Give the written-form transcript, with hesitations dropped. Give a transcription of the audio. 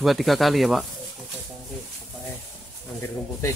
2-3 kali ya, Pak. 3 kali, pokoknya hampir rumputnya.